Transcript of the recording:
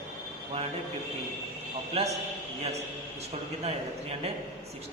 150 और plus S equal to कितना आएगा 360।